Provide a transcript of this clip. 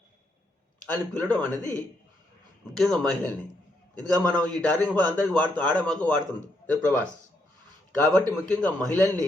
అని పిలవడం అనేది ముఖ్యంగా మహిళల్ని. ఎందుకంటే మనం ఈ డార్లింగ్ అందరికీ వాడుతాం, ఆడ మగ వాడుతుంది ప్రభాస్. కాబట్టి ముఖ్యంగా మహిళల్ని.